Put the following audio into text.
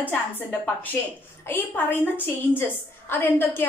Chance ഉണ്ട്. പക്ഷേ ഈ പറയുന്ന ചേഞ്ചസ് അതെന്തൊക്കെയാ?